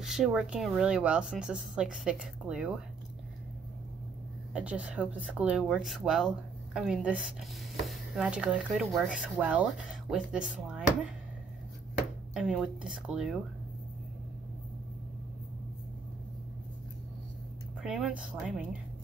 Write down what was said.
Actually working really well since this is like thick glue. I just hope this glue works well. I mean, this magic liquid works well with this slime. I mean, with this glue. Pretty much sliming.